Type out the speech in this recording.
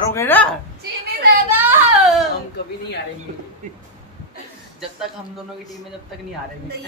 हारोगे ना? चीनी दे दो। हम कभी नहीं हारेंगे, जब तक हम दोनों की टीम है जब तक नहीं हारेंगे।